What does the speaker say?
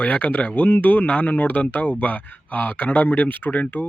ಯಾಕಂದರೆ ಒಂದು ನಾನು ನೋಡಿದಂಥ ಒಬ್ಬ ಕನ್ನಡ ಮೀಡಿಯಮ್ ಸ್ಟೂಡೆಂಟು.